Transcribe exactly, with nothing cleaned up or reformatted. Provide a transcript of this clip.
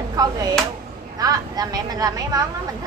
Kho rượu. Đó là mẹ mình làm mấy món đó mình thích.